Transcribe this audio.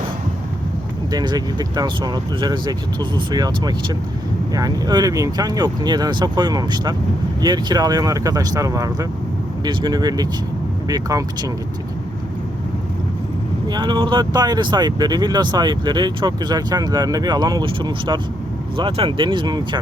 Denize girdikten sonra üzerinizdeki tuzlu suyu atmak için yani öyle bir imkan yok. Nedense koymamışlar. Yer kiralayan arkadaşlar vardı. Biz günübirlik bir kamp için gittik. Yani orada daire sahipleri, villa sahipleri çok güzel kendilerine bir alan oluşturmuşlar. Zaten deniz mükemmel.